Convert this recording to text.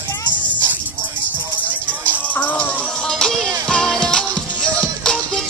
Oh.